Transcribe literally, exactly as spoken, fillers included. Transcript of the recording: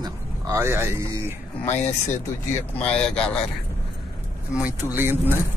Não. Olha aí, amanhecer do dia como é, galera. É muito lindo, né?